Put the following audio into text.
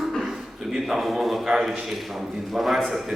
Тобі там, умовно кажучи, там, від 12.